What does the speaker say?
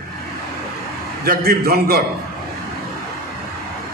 Jagdeep Dhankhar.